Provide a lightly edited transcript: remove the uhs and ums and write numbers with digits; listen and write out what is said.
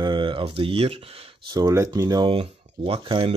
of the year. So let me know what kind